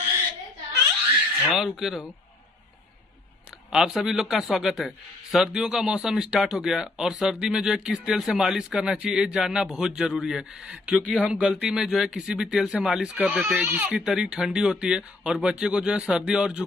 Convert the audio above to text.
हाँ रुके रहो। आप सभी लोग का स्वागत है। सर्दियों का मौसम स्टार्ट हो गया और सर्दी में जो है किस तेल से मालिश करना चाहिए ये जानना बहुत जरूरी है, क्योंकि हम गलती में जो है किसी भी तेल से मालिश कर देते हैं जिसकी तरी ठंडी होती है और बच्चे को जो है सर्दी और।